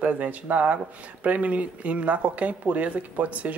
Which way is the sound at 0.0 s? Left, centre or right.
Right.